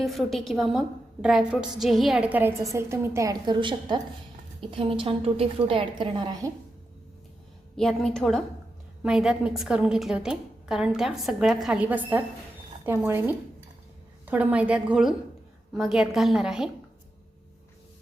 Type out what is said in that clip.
Frutti किंवा मग dry fruits जेही ॲड करायचं असेल तुम्ही ते ॲड करू शकतात. इथे मी छान टुटी फ्रूट ॲड करणार आहे. यात मी थोडं मैद्यात मिक्स करून घेतले होते, कारण त्या सगळ्या खाली बसतात, त्यामुळे मी थोडं मैद्यात घोळून मग यात घालणार आहे.